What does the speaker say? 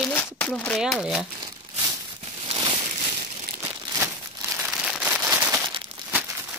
Ini 10 real ya.